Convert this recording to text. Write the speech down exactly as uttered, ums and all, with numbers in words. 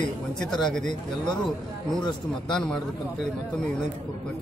ವಂಚಿತರಾಗದೆ ಎಲ್ಲರೂ ನೂರಷ್ಟು ಮತದಾನ ಮಾಡಬೇಕಂತೇಳಿ ಮತ್ತೊಮ್ಮೆ ವಿನಂತಿ ಪೂರ್ವಕ.